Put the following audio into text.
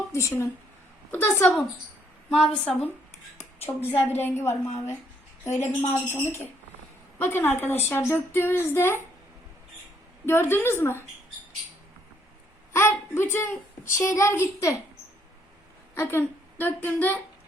Düşünün. Bu da sabun. Mavi sabun. Çok güzel bir rengi var mavi. Öyle bir mavi tonu ki. Bakın arkadaşlar, döktüğümüzde gördünüz mü? Bütün şeyler gitti. Bakın döktüğümde.